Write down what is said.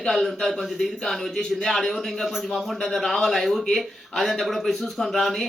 అంతా కొంచెం ఇది కానీ వచ్చేసింది. ఆడ ఎవరు ఇంకా కొంచెం అమౌంట్ అంతా రావాలి ఆ ఊరికి, అదంతా కూడా పోయి చూసుకొని రాని.